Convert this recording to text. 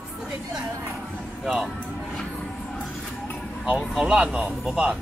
4点就来了。对啊，好烂哦，怎么办？